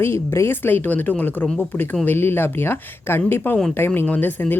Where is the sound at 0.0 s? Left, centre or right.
Left.